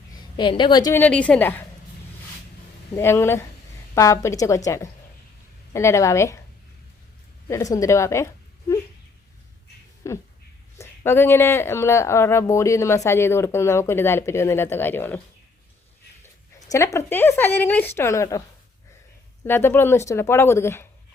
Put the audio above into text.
എന്റെ കൊച്ചു പിന്നെ ഡീസൻറ്റാ. ഞങ്ങൾ പാപ്പിടിച്ച കൊച്ചാണ് അല്ലേടാ ബാബേ? അല്ലേടാ സുന്ദര ബാബേ? നമുക്കിങ്ങനെ നമ്മൾ അവരുടെ ബോഡി ഒന്ന് മസാജ് ചെയ്ത് കൊടുക്കുന്നത് നമുക്ക് വലിയ താല്പര്യമൊന്നുമില്ലാത്ത കാര്യമാണ്. ചില പ്രത്യേക സാഹചര്യങ്ങളിൽ ഇഷ്ടമാണ് കേട്ടോ, അല്ലാത്തപ്പോഴൊന്നും ഇഷ്ടമല്ല. പോടാ കൊതുക്.